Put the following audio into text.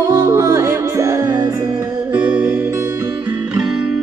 Hoa em ra rời.